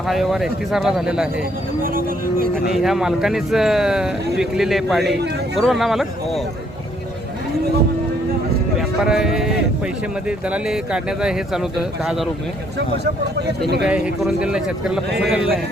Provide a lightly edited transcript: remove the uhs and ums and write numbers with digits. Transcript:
हा व्यवहार 31,000ला झालेला आहे आणि ह्या मालकानेच विकलेले आहे पाडे, बरोबर ना मालक? हो. व्यापार आहे, पैशामध्ये दलाली काढण्याचा हे चालू होतं 10,000 रुपये. त्यांनी काय हे करून दिलं नाही, शेतकऱ्याला फसवलेलं नाही.